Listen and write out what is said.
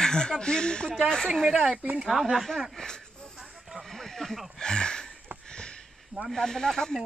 กับทีมกุญแจซิ่งไม่ได้ ปีนเขาโหดมาก น้ำดันไปแล้วครับ